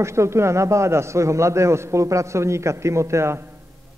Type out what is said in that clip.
Apoštol tu nabáda svojho mladého spolupracovníka Timotea.